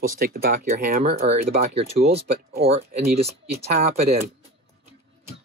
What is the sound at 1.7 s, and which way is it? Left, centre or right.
Speech, right.